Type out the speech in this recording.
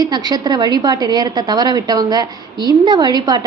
நட்சத்திர வழிபாட்டு நேரத்தை தவற விட்டவங்க இந்த வழிபாட்டை